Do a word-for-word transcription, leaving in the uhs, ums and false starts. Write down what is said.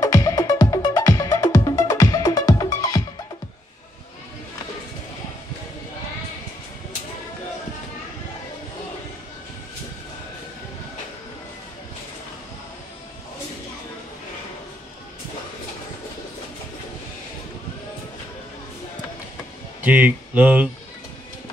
Cek, lo.